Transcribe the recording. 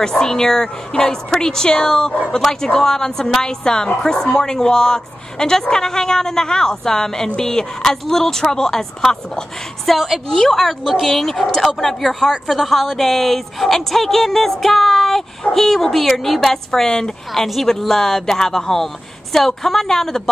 A senior, you know, he's pretty chill, would like to go out on some nice crisp morning walks and just kind of hang out in the house and be as little trouble as possible. So if you are looking to open up your heart for the holidays and take in this guy, he will be your new best friend and he would love to have a home. So come on down to the